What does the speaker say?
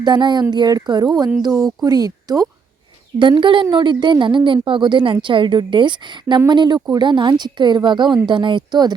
ದನ ಒಂದು ಎರಡು ಕರು, ಒಂದು ಕುರಿ ಇತ್ತು. ದನಗಳನ್ನು ನೋಡಿದ್ದೆ ನನಗೆ ನೆನಪಾಗೋದೇ ನನ್ನ ಚೈಲ್ಡ್ಹುಡ್ ಡೇಸ್. ನಮ್ಮನೇಲೂ ಕೂಡ ನಾನು ಚಿಕ್ಕ ಇರುವಾಗ ಒಂದು ದನ ಇತ್ತು. ಅದ್ರ.